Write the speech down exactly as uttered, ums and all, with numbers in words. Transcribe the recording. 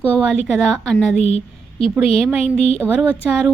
కోవాలి కదా అన్నది. ఇప్పుడు ఏమైంది? ఎవరు వచ్చారు?